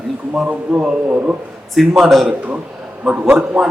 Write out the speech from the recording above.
ಅನಿಲ್ ಕುಮಾರ್ ಒಬ್ರು, ಅವರು cinema director, but work.